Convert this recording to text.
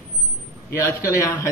ये आजकल यहाँ।